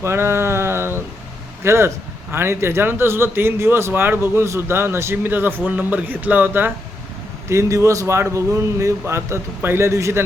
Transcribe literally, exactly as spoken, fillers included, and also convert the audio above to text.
पण खरंच, आणि त्याच्यानंतरसुद्धा तीन दिवस वाट बघूनसुद्धा, नशीब मी त्याचा फोन नंबर घेतला होता. तीन दिवस वाट बघून मी आता पहिल्या दिवशी.